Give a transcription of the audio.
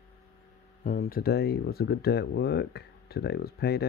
Today was a good day at work. Today was payday.